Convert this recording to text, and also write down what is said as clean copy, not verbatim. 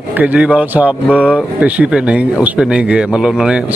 केजरीवाल साहब पेशी पे नहीं, उस पे नहीं गए, मतलब उन्होंने।